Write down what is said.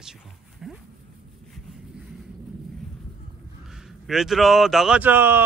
지금. 응? 얘들아 나가자.